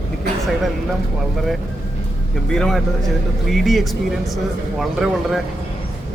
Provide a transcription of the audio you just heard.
Technical സൈഡെല്ലാം വളരെ ഗംഭീരമായിട്ട് ചെയ്തിട്ട് 3D experience വളരെ വളരെ.